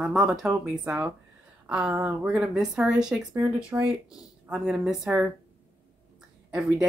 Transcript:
My mama told me so. We're going to miss her at Shakespeare in Detroit. I'm going to miss her every day.